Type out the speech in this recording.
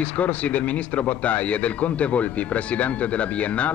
Discorsi del ministro Bottai e del conte Volpi, presidente della Biennale,